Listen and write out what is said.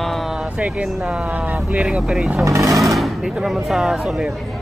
Second clearing operation dito naman sa Soler.